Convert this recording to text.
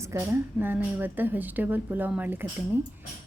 ನಮಸ್ಕಾರ, ನಾನು ಇವತ್ತು ವೆಜಿಟೇಬಲ್ ಪುಲಾವ್ ಮಾಡ್ಲಿಕ್ಕತ್ತೀನಿ.